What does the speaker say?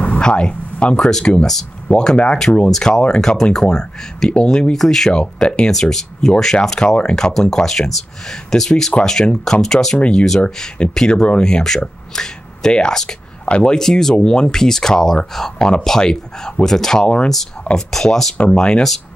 Hi, I'm Chris Goumas. Welcome back to Ruland's Collar and Coupling Corner, the only weekly show that answers your shaft collar and coupling questions. This week's question comes to us from a user in Peterborough, New Hampshire. They ask, I'd like to use a one-piece collar on a pipe with a tolerance of plus or minus